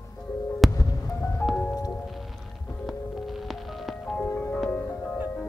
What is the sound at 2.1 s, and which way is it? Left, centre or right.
Music, centre.